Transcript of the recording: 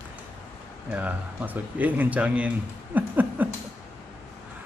Ya, masukin, kencangin.